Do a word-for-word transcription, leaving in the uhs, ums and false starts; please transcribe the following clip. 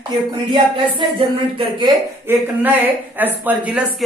कि कोनिडिया कैसे जनरेट करके एक नए एस्परजिलस के।